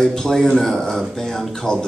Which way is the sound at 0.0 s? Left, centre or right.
Centre.